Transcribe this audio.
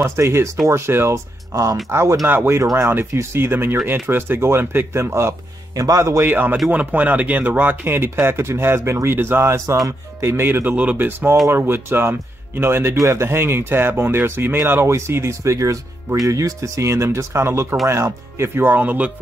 Once they hit store shelves, I would not wait around. If you see them and you're interested, go ahead and pick them up. And by the way, I do want to point out again, the Rockcandy packaging has been redesigned some. They made it a little bit smaller, which, you know, and they do have the hanging tab on there, so you may not always see these figures where you're used to seeing them. Just kind of look around if you are on the look.